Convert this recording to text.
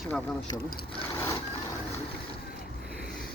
Arkadaşlar bu.